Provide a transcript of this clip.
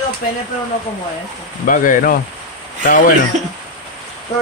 Pene, pero no como esto. Va que no. Estaba bueno.